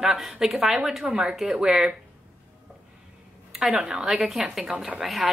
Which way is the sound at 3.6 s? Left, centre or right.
Centre.